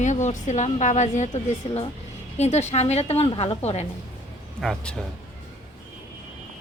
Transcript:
আমিও পড়ছিলাম, বাবা যেহেতু দিছিল, কিন্তু স্বামীরা তেমন ভালো পড়ে নাই। আচ্ছা।